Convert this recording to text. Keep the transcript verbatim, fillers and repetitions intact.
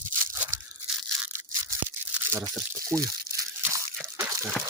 Зараз розпакую. Так.